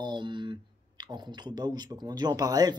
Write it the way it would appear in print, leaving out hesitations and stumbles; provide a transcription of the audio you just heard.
En contrebas ou je sais pas comment dire, en parallèle.